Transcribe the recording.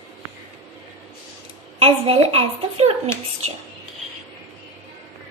as well as the fruit mixture.